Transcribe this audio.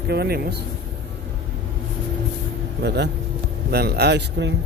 Que venimos, ¿verdad? Dan el ice cream.